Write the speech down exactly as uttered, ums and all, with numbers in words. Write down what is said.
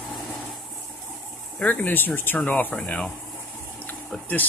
Air conditioner's turned off right now, but this